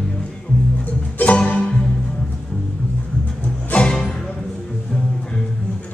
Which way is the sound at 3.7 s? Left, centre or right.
Centre.